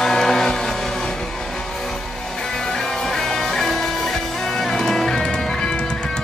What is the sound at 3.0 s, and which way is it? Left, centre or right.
Music, centre.